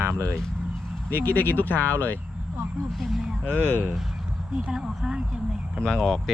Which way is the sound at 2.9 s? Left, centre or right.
Centre.